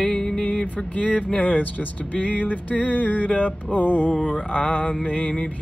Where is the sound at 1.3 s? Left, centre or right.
Left.